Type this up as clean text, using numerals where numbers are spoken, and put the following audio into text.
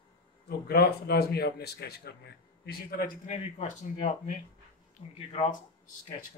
तो ग्राफ लाजमी आपने स्केच करना है। इसी तरह जितने भी क्वेश्चन थे आपने उनके ग्राफ स्केच।